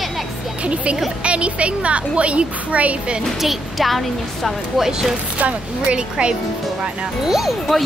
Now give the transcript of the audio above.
Can you think of anything that, what are you craving deep down in your stomach? What is your stomach really craving for right now? What are